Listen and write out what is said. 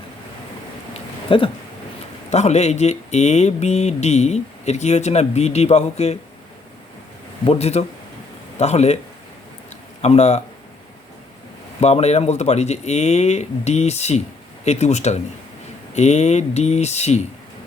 তাই তো? তাহলে এই যে ABD এর কী হয়েছে না বিডি বাহুকে বর্ধিত। তাহলে আমরা এরকম বলতে পারি যে ADC, এই ত্রিভুজটাকে নিয়ে ADC।